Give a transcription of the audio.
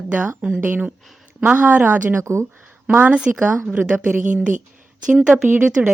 వద్ద ఉండెను. మహారాజునకు మానసిక వృధ పెరిగింది. చింతపీడితుడై.